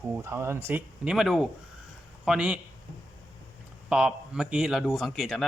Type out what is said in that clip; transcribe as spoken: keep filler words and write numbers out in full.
สองพันหก ทีนี้มาดูข้อนี้ ตอบเมื่อกี้เราดูสังเกตจากด้าน